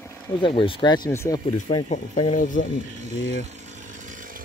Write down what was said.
What's that word? Scratching himself with his fingernails or something? Yeah.